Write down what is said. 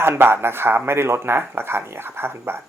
5,000 บาทนะครับ ไม่ได้ลดนะ ราคานี้ครับ 5,000 บาท